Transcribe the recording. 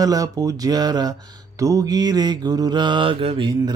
ಪೂಜ್ಯರ ತೂಗಿರೆ ಗುರು ರಾಘವೇಂದ್ರ.